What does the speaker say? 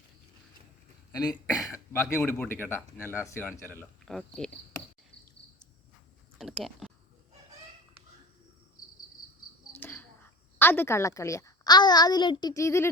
ഇനി ബാക്കിയും കൂടി പൊട്ടിക്കട്ടാ, ഞാൻ ലാസ്റ്റ് കാണിച്ചു തരല്ലോ. Okay okay. അത് കള്ളക്കളിയാ. അതിലിട്ടിട്ട്.